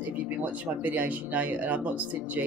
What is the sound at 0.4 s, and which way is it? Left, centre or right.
Speech, right.